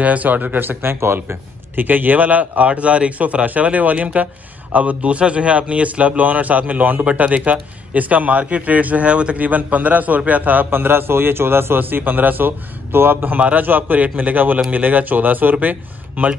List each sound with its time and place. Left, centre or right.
0.0 s a man's voice: right